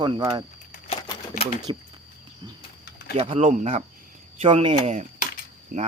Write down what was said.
คนว่า จะเบิ่งคลิป เกียร์พัดลมนะครับ ช่วงนี้ นะ